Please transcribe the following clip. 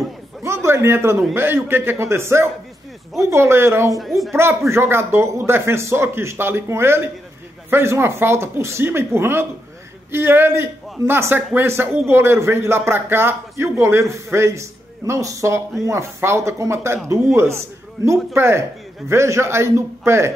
Quando ele entra no meio, o que que aconteceu? O goleirão, o próprio jogador, o defensor que está ali com ele, fez uma falta por cima, empurrando, e ele, na sequência, o goleiro vem de lá para cá e o goleiro fez não só uma falta, como até duas, no pé. Veja aí no pé.